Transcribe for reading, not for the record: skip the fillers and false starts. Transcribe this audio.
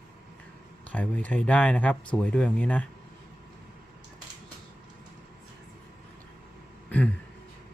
ขายไว้ใครได้นะครับ สวยด้วยตรงนี้นะ